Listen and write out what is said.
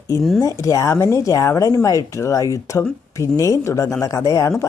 ഇന്ന് രാമന് രാവണനുമായിട്ടുള്ള യുദ്ധം പിന്നെയും തുടങ്ങുന്ന കഥയാണ്.